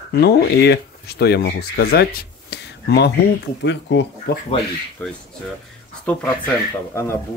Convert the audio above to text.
Ну и что я могу сказать? Могу пупырку похвалить. То есть 100% она